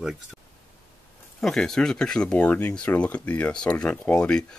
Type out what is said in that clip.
Legs. Okay, so here's a picture of the board, and you can sort of look at the solder joint quality.